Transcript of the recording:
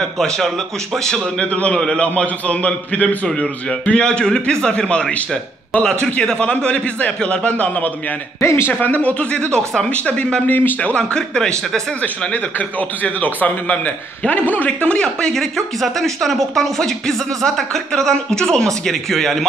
Kaşarlı, kuşbaşılı nedir lan öyle, lahmacun salonundan pide mi söylüyoruz ya? Dünyaca ünlü pizza firmaları işte. Vallahi Türkiye'de falan böyle pizza yapıyorlar, ben de anlamadım yani. Neymiş efendim 37.90'mış da bilmem neymiş de. Ulan 40 lira işte desenize şuna, nedir 40 37.90 bilmem ne. Yani bunun reklamını yapmaya gerek yok ki zaten 3 tane boktan ufacık pizzanın zaten 40 liradan ucuz olması gerekiyor yani.